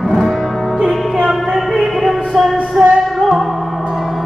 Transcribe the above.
Y que ande libre un cencerro.